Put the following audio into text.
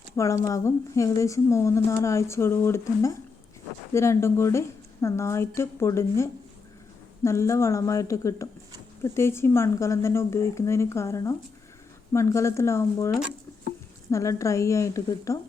വളമാകും. ഏകദേശം 3-4 ആഴ്ചയോടുകൂടി തന്നെ ഇത് രണ്ടും കൂടി നന്നായിട്ട് പൊടിഞ്ഞ് നല്ല വളമായിട്ട് കിട്ടും. പ്രത്യേകിച്ച് ഈ മൺകലം തന്നെ ഉപയോഗിക്കുന്നതിന് കാരണം മൺകലത്തിലാവുമ്പോൾ നല്ല ഡ്രൈ ആയിട്ട് കിട്ടും.